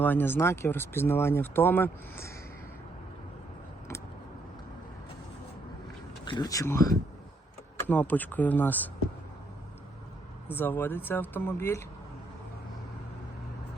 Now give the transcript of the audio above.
Знаків, розпізнавання втоми. Включимо кнопочкою, у нас заводиться автомобіль.